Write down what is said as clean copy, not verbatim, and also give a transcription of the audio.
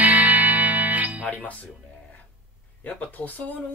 ありますよね。やっぱ塗装の